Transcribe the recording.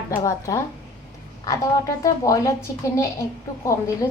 আদা বাটা। আদা বাটাটা ব্রয়লার চিকেনে একটু কম দিলে।